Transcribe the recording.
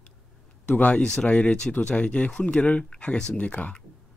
누가 이스라엘의 지도자에게 훈계를 하겠습니까?